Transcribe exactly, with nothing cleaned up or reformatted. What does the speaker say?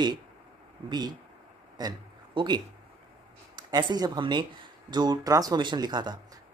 A B N. Okay, ऐसे ही जब हमने जो ट्रांसफॉर्मेशन लिखा था।